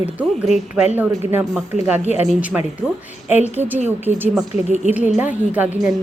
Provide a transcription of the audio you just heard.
ಹಿಡಿದು ಗ್ರೇಡ್ 12 ಅವ್ರಿಗಿನ ಮಕ್ಕಳಿಗಾಗಿ ಅರೇಂಜ್ ಮಾಡಿದರು. LKG, UKG ಮಕ್ಕಳಿಗೆ ಇರಲಿಲ್ಲ. ಹೀಗಾಗಿ ನಾನು.